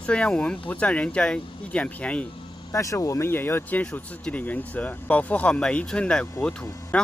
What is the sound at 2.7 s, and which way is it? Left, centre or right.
Speech, left.